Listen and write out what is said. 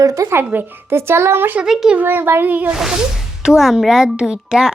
থাকবে। তো চলো আমার সাথে কীভাবে বারবিকিউটা করি। তো আমরা দুইটা